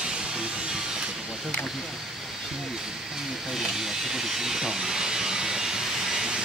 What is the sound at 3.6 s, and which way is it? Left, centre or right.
Vehicle, centre.